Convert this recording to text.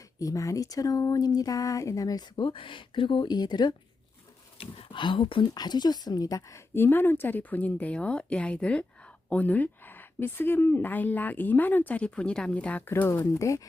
22,000원입니다. 에나멜 수국. 그리고 얘들은 아우 분 아주 좋습니다. 2만원짜리 분인데요. 이 아이들 오늘 미스김 라일락 2만원짜리 분이랍니다. 그런데